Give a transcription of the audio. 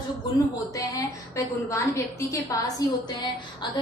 जो गुण होते हैं वह गुणवान व्यक्ति के पास ही होते हैं। अगर।